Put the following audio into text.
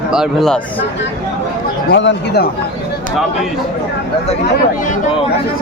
Marvellous. মহাজন কি দাম?